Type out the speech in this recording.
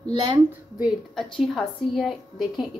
Length width अच्छी खासी है, देखें।